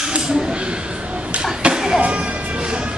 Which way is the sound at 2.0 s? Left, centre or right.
Right.